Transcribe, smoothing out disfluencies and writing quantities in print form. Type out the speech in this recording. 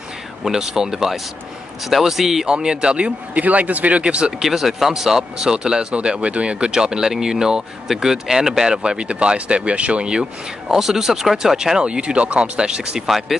Windows Phone device. So that was the Omnia W. If you like this video, give us a thumbs up, so to let us know that we're doing a good job in letting you know the good and the bad of every device that we are showing you. Also, do subscribe to our channel, youtube.com/65bits.